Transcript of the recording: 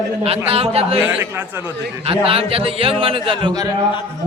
आता आमच्यातलं क्लास चालू होते. आता आमच्यातलं यंग माणूस झालो कारण.